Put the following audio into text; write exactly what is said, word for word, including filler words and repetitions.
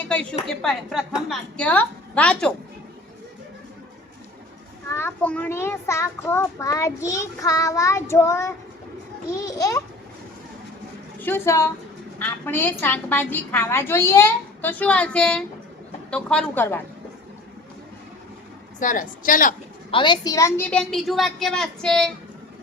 કહીશું કે પ- પ્રથમ વાક્ય વાંચો. આપણે શાકભાજી ખાવા જોઈએ. શું છે? આપણે શાકભાજી ખાવા જોઈએ, તો શું આવશે? તો ખરું કરવાનું. સરસ. ચલો, હવે શિવાંગી બેન બીજું વાક્ય વાંચશે.